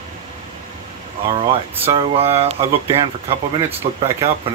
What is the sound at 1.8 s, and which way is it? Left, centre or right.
Speech, centre.